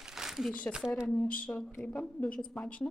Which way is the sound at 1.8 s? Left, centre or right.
Left.